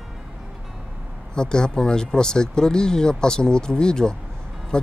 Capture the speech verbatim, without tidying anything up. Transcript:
A terraplanagem prossegue por ali, a gente já passou no outro vídeo, ó.